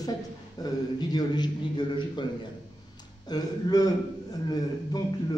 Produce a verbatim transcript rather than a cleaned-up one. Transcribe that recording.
Fait euh, l'idéologie, l'idéologie coloniale. Euh, le, le, donc le,